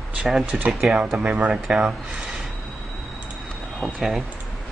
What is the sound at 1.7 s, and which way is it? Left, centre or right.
Speech, centre.